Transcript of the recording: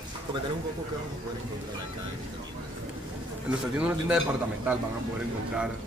Coméntanos un poco qué vamos a poder encontrar acá en esta tienda. En nuestra tienda, una tienda departamental, van a poder encontrar